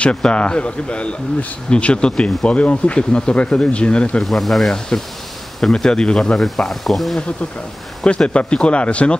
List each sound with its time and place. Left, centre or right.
0.0 s speech: left
4.2 s speech: centre
6.7 s speech: centre
8.3 s speech: left